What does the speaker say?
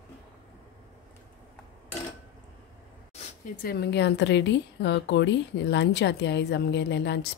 हेचे मागीर आतां रेडी कोडी लंच आतां आयज आमगेलें लंच.